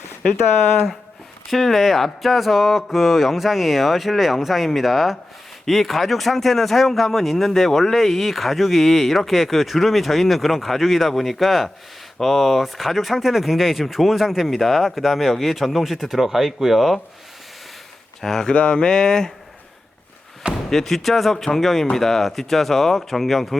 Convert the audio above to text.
일단 실내 앞좌석 그 영상이에요. 실내 영상입니다. 이 가죽 상태는 사용감은 있는데 원래 이 가죽이 이렇게 그 주름이 져 있는 그런 가죽이다 보니까 가죽 상태는 굉장히 지금 좋은 상태입니다. 그 다음에 여기 전동 시트 들어가 있고요. 자, 그 다음에 뒷좌석 전경입니다. 뒷좌석 전경.